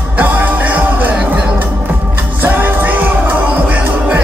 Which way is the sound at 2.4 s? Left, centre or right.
Right.